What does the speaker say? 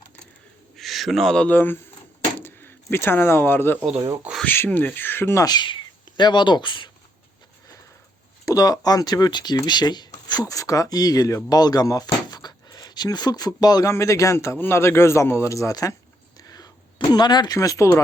Şunu alalım. Bir tane daha vardı. O da yok. Şimdi şunlar. Levadox. Bu da antibiyotik gibi bir şey. Fık fıka iyi geliyor. Balgama fık fık. Şimdi fık fık balgam bir de genta. Bunlar da göz damlaları zaten. Bunlar her kümeste olur.